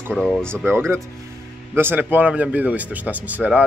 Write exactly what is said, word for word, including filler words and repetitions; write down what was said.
Uskoro za Beograd. Da se ne ponavljam, videli ste šta smo sve radili.